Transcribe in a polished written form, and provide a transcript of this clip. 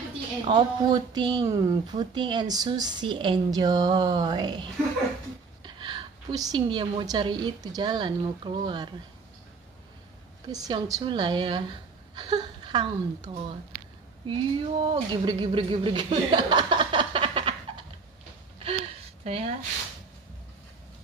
Oh, pudding, pudding and sushi enjoy. Pusing dia mau cari itu jalan mau keluar. Kesiang cula ya. Hang to. Iyo, gibri gibri gibri gibri. Saya.